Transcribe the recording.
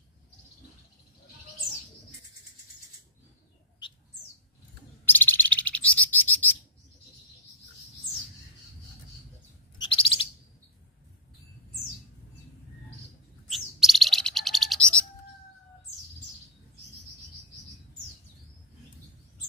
(no speech)